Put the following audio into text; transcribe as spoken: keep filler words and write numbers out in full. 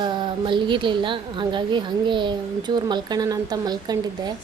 ಮಲಗಿರಲಿಲ್ಲ, ಹಾಗಾಗಿ ಹಾಗೆ ಒಂಚೂರು ಮಲ್ಕೊಳ್ಳೋಣ ಅಂತ ಮಲ್ಕೊಂಡಿದ್ದೆ.